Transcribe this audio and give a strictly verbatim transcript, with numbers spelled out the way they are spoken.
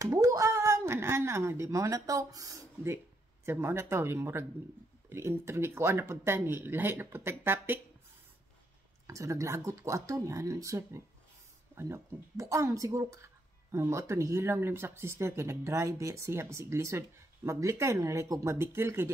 Buang ana-ana di mao na to. Di sa mao na to, di murag intro ni ko ana pud ta ni lahi na pud tag topic. So naglagot ko ato niya ano siya, ano ko, buang siguro ka. Ano mo to ni hilam lim sa sister kay nagdrive siya bisig lisod maglikay lang lay kog mabikil kay di.